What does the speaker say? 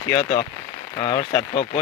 હતો. વરસાદ થોડોક.